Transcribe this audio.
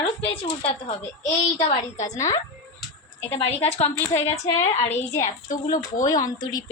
Bharat page উল্টাতে হবে। এইটা বাড়ির কাজ না, এটা বাড়ির কাজ কমপ্লিট হয়ে গেছে। আর এই যে এতগুলো বই অন্তরি।